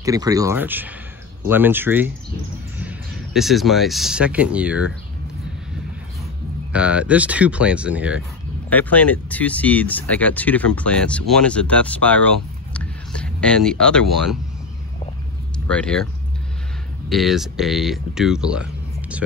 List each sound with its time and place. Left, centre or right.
0.0 s speech: centre
6.7 s speech: centre
8.6 s speech: centre
15.7 s speech: centre
17.1 s speech: centre